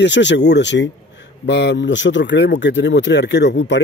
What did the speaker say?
Y eso es seguro, sí. Nosotros creemos que tenemos tres arqueros muy parejos.